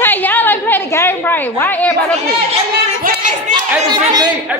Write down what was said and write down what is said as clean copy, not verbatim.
Okay, y'all ain't play the game right. Why everybody up here? April 15th.